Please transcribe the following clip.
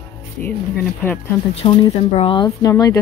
See, we're gonna put up tons of chonies and bras. Normally